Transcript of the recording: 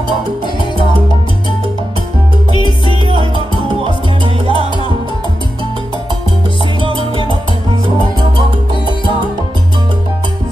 Contigo. Y si oigo tu voz que me llama, sigo durmiendo contigo. Sueño contigo.